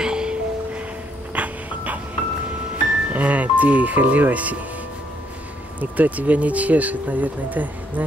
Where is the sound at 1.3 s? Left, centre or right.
Right.